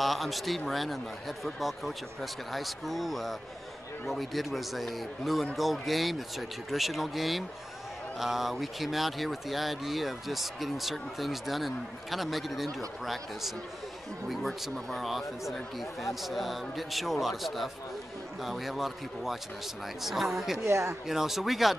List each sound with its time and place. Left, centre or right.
0.0 s speech: centre
20.5 s speech: right
21.1 s speech: centre